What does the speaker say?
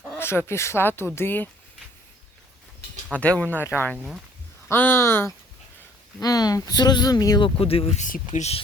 Що пішла туди. А де вона реально? А, зрозуміло, куди ви всі пішли.